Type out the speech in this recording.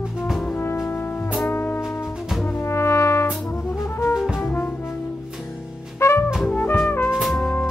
(no speech)